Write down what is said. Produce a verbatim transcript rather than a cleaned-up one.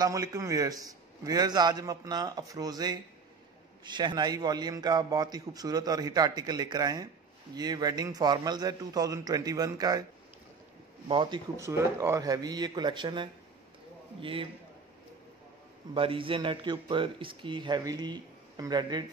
अस्सलाम viewers viewers आज हम अपना अफरोज़े शहनाई वॉल्यूम का बहुत ही खूबसूरत और हिट आर्टिकल लेकर आए हैं। ये वेडिंग फॉर्मल्स है दो हज़ार इक्कीस का है। बहुत ही खूबसूरत और हैवी ये कलेक्शन है। ये बारीज़े नेट के ऊपर इसकी हैवीली एम्ब्रॉयडर्ड।